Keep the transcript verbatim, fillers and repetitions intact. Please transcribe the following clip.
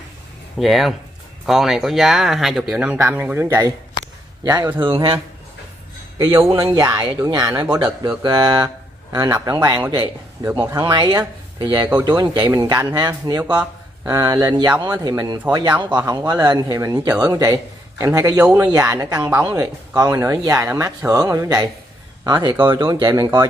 Vậy không? Con này có giá hai mươi triệu năm trăm nha cô chú anh chị. Giá yêu thương ha. Cái vú nó dài, chủ nhà nó bỏ đực được uh, nọc trắng bàn của chị, được một tháng mấy á, thì về cô chú anh chị mình canh ha. Nếu có à, lên giống á, thì mình phối giống, còn không có lên thì mình chữa của chị. Em thấy cái vú nó dài nó căng bóng vậy, con này nữa dài nó mát sữa cô chú anh chị. Đó thì cô chú anh chị mình coi.